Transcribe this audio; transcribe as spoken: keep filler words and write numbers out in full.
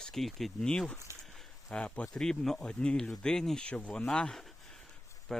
Скільки днів е, потрібно одній людині, щоб вона.